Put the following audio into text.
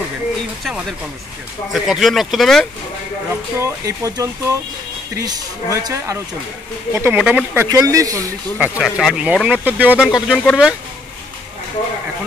করবেন। এই হচ্ছে আমাদের কর্মসূচি। কতজন রক্ত দেবে? রক্ত এই পর্যন্ত 30 হয়েছে, আরও চলবে। কত মোটামুটি প্রায় 40। আচ্ছা আচ্ছা। আর মরণোত্তর দেহদান কতজন করবে? এখন?